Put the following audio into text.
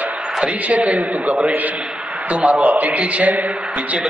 રીછે કહ્યું, તું ગભરાઈશ નહીં, તું મારો અતિથિ છે. નીચે.